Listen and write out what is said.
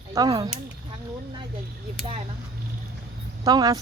ต้อง ทางนู้นน่าจะหยิบได้มั้ง ต้องอา